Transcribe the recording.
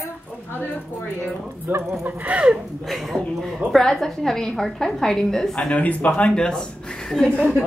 I'll do it for you. Brad's actually having a hard time hiding this. I know he's behind us.